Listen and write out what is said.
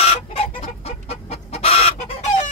(no speech)